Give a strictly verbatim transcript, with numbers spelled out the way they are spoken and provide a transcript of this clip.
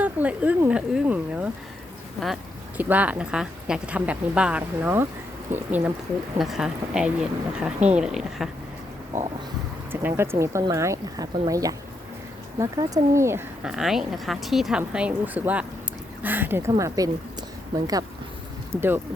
ากเลยอึ้งนะอึ้งเนาะ นะคิดว่านะคะ อยากจะทำแบบนี้บ้างเนาะนี่มีน้ำพุนะคะแอร์เย็นนะคะ นี่เลยนะคะ อ๋อจากนั้นก็จะมีต้นไม้นะคะ ต้นไม้ใหญ่ แล้วก็จะมีไม้นะคะที่ทำให้รู้สึกว่า เดินเข้ามาเป็นเหมือนกับ The